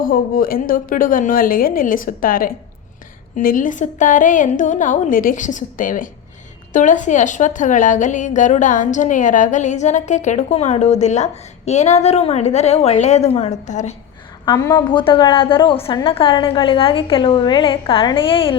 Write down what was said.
ಹೋಗು ಎಂದು ಪಿಡುಗನ್ನು ಅಲ್ಲಿಗೆ ನಿಲ್ಲಿಸುತ್ತಾರೆ. ನಿಲ್ಲಿಸುತ್ತಾರೆ ಎಂದು ನಾವು ನಿರೀಕ್ಷಿಸುತ್ತೇವೆ. ತುಳಸಿ ಅಶ್ವತ್ಥಗಳಾಗಲಿ, ಗರುಡ ಆಂಜನೇಯರಾಗಲಿ ಜನಕ್ಕೆ ಕೆಡುಕು ಮಾಡುವುದಿಲ್ಲ. ಏನಾದರೂ ಮಾಡಿದರೆ ಒಳ್ಳೆಯದು ಮಾಡುತ್ತಾರೆ. ಅಮ್ಮ ಭೂತಗಳಾದರೋ ಸಣ್ಣ ಕಾರಣಗಳಿಗಾಗಿ ಕೆಲವು ವೇಳೆ ಕಾರಣವೇ.